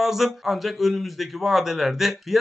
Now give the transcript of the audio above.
Lazım. Ancak önümüzdeki vadelerde fiyat